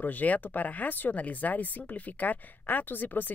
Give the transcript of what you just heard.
Projeto para racionalizar e simplificar atos e procedimentos.